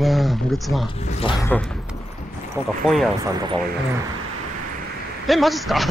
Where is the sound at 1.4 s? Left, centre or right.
Centre.